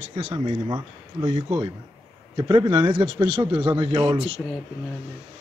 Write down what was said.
Και σαν μήνυμα, λογικό είναι. Και πρέπει να είναι έτσι για τους περισσότερους, αν όχι για όλους. Έτσι πρέπει να είναι.